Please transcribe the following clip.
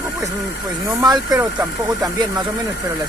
Pues no mal, pero tampoco tan bien, más o menos, pero la